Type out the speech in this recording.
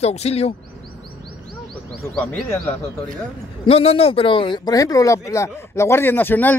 Auxilio. No, pues con su familia, las autoridades. No, no, no, pero por ejemplo la Guardia Nacional.